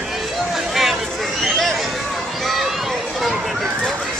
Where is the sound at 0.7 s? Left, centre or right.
Centre.